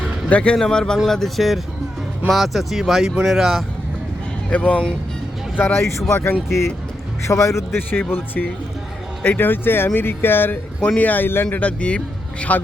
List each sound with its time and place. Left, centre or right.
0.3 s speech: left; by 3.6 s centre
4.4 s speech: left
5.5 s speech: left
7.3 s a man's voice: left
7.8 s speech: left
11.5 s speech: left